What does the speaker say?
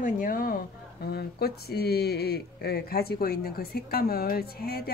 은요, 꽃이 가지고 있는 그 색감을 최대한.